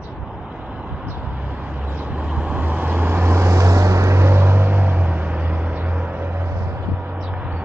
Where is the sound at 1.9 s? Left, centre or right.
Right.